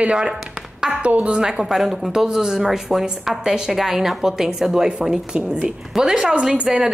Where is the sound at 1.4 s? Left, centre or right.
Centre.